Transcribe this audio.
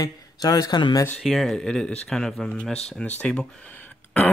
Sorry, it's kind of mess here. It is kind of a mess in this table.